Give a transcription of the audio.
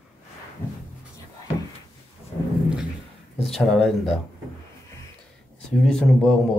그래서 잘 알아야 된다. 그래서 유리수는 뭐하고 뭐가